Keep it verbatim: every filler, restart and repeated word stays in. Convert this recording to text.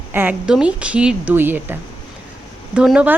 একদমই ক্ষীর দই এটা। ধন্যবাদ।